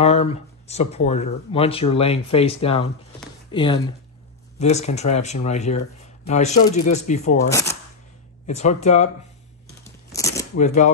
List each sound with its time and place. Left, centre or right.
0.0 s speech: centre
7.4 s speech: centre
8.5 s speech: left
9.8 s a sound: centre
10.5 s speech: left